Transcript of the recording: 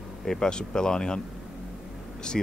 Ei päässyt pelaamaan ihan.